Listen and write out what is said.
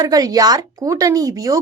யார்? கூட்டணி.